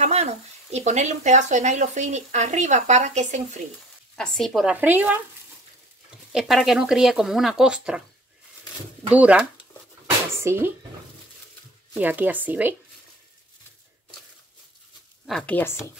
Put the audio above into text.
A mano y ponerle un pedazo de nylon film arriba para que se enfríe. Así por arriba. Es para que no críe como una costra dura. Así. Y aquí así, ¿veis? Aquí así.